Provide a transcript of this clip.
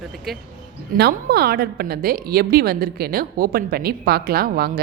நம்ம ஆர்டர் பண்ணது எப்படி வந்திருக்குன்னு ஓப்பன் பண்ணி பார்க்கலாம் வாங்க.